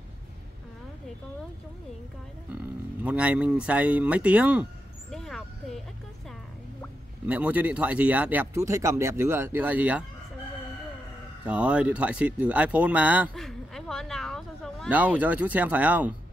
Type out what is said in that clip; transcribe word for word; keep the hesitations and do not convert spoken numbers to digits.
Ờ, thì con lướt chúng gì coi đó. Ừ, một ngày mình xài mấy tiếng? Đi học thì ít có xài. Mẹ mua cho điện thoại gì á? Đẹp, chú thấy cầm đẹp dữ à? Điện thoại gì á? Samsung chú ơi. Trời ơi, điện thoại xịn dữ, iPhone mà. iPhone đâu, Samsung á. Đâu, giờ chú xem phải không?